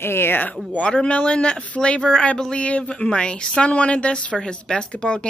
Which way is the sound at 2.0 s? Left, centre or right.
Centre.